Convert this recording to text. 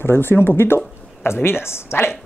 Reducir un poquito las bebidas. ¡Sale!